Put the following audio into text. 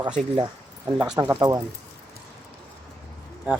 Napakasigla. Ang lakas ng katawan.